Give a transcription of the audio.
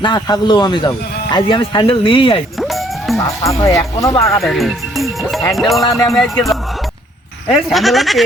না থাকলেও আমি যাবো। আজকে আমি স্যান্ডেল নিয়েই আই. চাচা তো এখনো বাগানে রয়েছে, স্যান্ডেল না নিয়ে আমি আজকে এই স্যান্ডেল আমি।